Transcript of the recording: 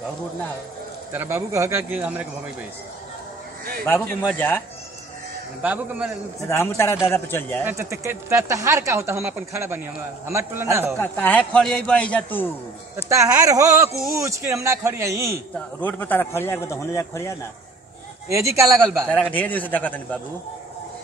और रोड ना हो। तेरा बाबू के हका कि हमरे के भगई बैस। बाबू के मत जा। बाबू के मन नहीं तो हम तारा दादा पे चल जाए। तहार का होता, हम अपन खड़ा बनी, हमार टोला ना हो। काहे खड़िया बा जा तू? त तहार हो कुछ कि हम ना खड़ी आई। त रोड पर तारा खड़िया के तो होने जा खड़िया ना। एजी का लागल बा? तारा के ढेर दिन से देखत नहीं बाबू।